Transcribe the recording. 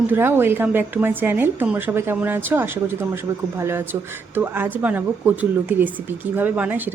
বন্ধুরা, welcome back to my channel. তোমরা সবাই কেমন আছো? আশা করছি তোমরা সবাই খুব ভালো আছো। তো আজ বানাবো কচুরলতি রেসিপি। কীভাবে বানাই সেটা।